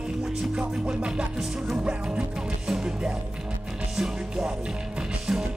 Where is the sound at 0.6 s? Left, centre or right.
Centre.